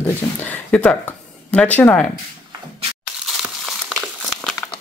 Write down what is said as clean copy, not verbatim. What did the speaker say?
Дадим. Итак, начинаем.